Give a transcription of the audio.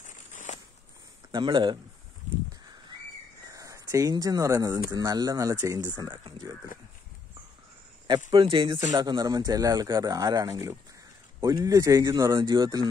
നമ്മൾ ചേഞ്ച് എന്ന് പറയുന്നത് നല്ല നല്ല ചേഞ്ചസ് ഉണ്ടാക്കണം ജീവിതത്തിൽ. എപ്പോഴും ചേഞ്ചസ് ഉണ്ടാക്കുന്ന പറയുമ്പോൾ ചില ആൾക്കാർ ആരാണെങ്കിലും വലിയ ചേഞ്ച് എന്ന് പറയുന്നത് ജീവിതത്തിൽ.